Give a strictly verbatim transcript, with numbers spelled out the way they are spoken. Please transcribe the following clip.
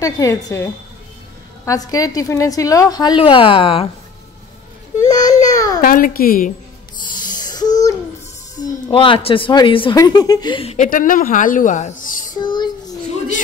খেয়েছে। আজকে টিফিনে ছিল হালুয়া। না না, তাহলে কি? ও আচ্ছা, সরি সরি, এটার নাম হালুয়া।